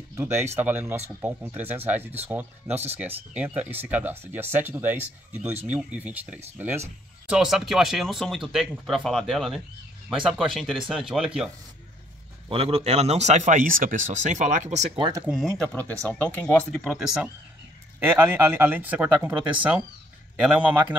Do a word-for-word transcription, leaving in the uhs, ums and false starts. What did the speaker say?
Do dez, está valendo nosso cupom com trezentos reais de desconto. Não se esquece, entra e se cadastra. Dia sete do dez de dois mil e vinte e três, beleza? Pessoal, sabe o que eu achei? Eu não sou muito técnico pra falar dela, né? Mas sabe o que eu achei interessante? Olha aqui, ó. Olha, ela não sai faísca, pessoal. Sem falar que você corta com muita proteção. Então, quem gosta de proteção, é, além, além, além de você cortar com proteção, ela é uma máquina